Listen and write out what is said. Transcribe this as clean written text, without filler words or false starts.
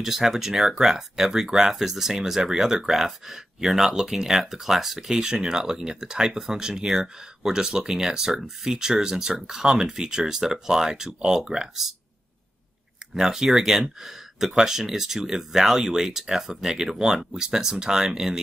Just have a generic graph. Every graph is the same as every other graph. You're not looking at the classification, you're not looking at the type of function here. We're just looking at certain features and certain common features that apply to all graphs. Now here again, the question is to evaluate f of negative 1. We spent some time in the